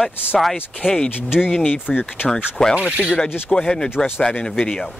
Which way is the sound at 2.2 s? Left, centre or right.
Centre.